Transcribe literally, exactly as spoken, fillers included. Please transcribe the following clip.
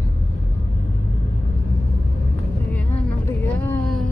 Ayan, ang Riyadh.